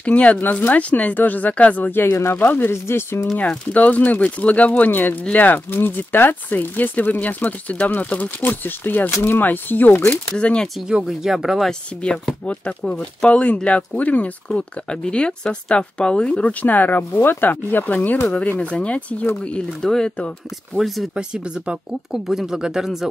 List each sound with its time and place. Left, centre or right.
0.0 s speech: left
3.3 s speech: left
10.3 s speech: centre
10.8 s speech: centre
12.0 s speech: centre; by 18.3 s left
18.6 s speech: left
20.7 s speech: centre
21.1 s speech: centre